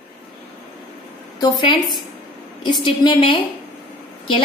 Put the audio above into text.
तो फ्रेंड्स, इस टिप में मैं केला